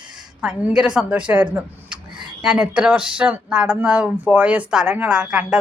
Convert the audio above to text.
ഭയങ്കര സന്തോഷമായിരുന്നു. ഞാൻ എത്ര വർഷം നടന്ന് പോയ സ്ഥലങ്ങളാണ് കണ്ടത്.